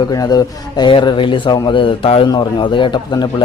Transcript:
കഴിഞ്ഞാൽ അത് എയർ റിലീസാവും, അത് താഴ്ന്നു പറഞ്ഞു. അത് കേട്ടപ്പോൾ തന്നെ പിള്ളേർ.